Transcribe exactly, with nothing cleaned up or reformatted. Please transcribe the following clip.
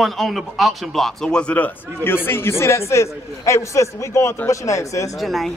On the auction blocks, or was it us? You see, you see that, sis? Hey, sister, we going through. What's your name, sis? Janae.